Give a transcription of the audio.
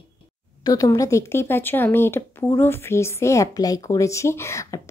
তো তোমরা দেখতেই পাচ্ছ আমি এটা পুরো ফেসে অ্যাপ্লাই করেছি। আর